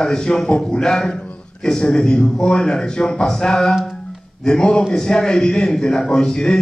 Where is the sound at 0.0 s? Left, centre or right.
Centre.